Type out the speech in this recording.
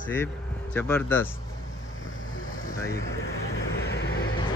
सेब जबरदस्त।